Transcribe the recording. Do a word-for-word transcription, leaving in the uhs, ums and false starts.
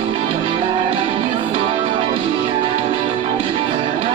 Melarang euforia.